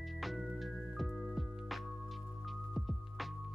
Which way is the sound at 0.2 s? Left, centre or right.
Centre.